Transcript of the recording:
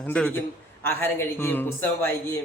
ശരിക്കും ആഹാരം കഴിക്കുകയും പുസ്തകം വായിക്കുകയും.